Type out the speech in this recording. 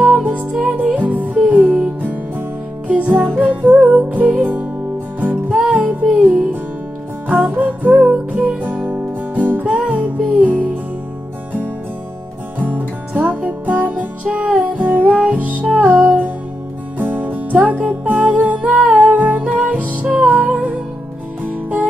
Almost anything, 'cause I'm a Brooklyn baby. I'm a Brooklyn baby. Talk about my generation. Talk about another nation.